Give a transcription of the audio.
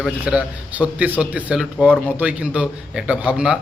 সেটা সত্যি সত্যি স্যালুট পাওয়ার মতোই কিন্তু একটা ভাবনা।